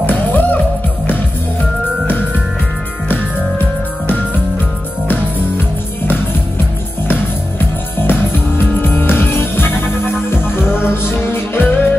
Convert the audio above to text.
(no speech)